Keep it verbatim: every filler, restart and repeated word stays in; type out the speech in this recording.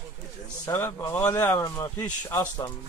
السبب هو لا، ما فيش أصلا.